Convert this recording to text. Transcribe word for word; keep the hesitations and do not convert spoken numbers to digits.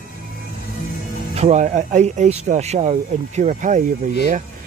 Parade, uh, Easter show in Piripi every year.